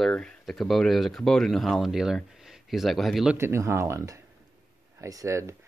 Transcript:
The Kubota, it was a Kubota New Holland dealer. He's like, well, have you looked at New Holland? I said,